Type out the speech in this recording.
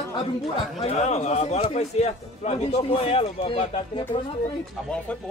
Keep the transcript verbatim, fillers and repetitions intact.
Abre um buraco. Aí não, a bola foi certa. O Flavinho tocou ela, o Batata que na frente. A bola foi boa.